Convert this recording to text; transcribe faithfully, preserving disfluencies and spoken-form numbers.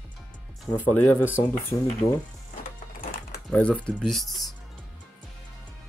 Como eu falei, a versão do filme do Rise of the Beasts.